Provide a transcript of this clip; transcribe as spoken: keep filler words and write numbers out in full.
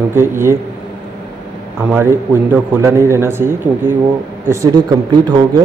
क्योंकि ये हमारी विंडो खुला नहीं रहना चाहिए, क्योंकि वो S T D complete हो गया।